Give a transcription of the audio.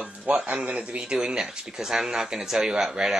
What I'm going to be doing next, because I'm not going to tell you out right